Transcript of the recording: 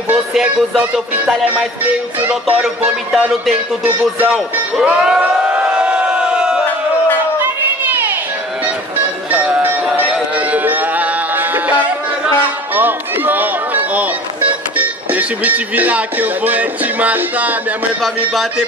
Você é cuzão, seu freestyle é mais feio que o notório vomitando dentro do busão. Ó, ó, ó. Deixa o beat virar que eu vou é te matar. Minha mãe vai me bater.